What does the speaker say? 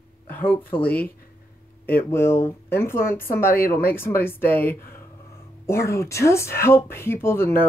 Hopefully, it will influence somebody, it'll make somebody's day, or it'll just help people to know.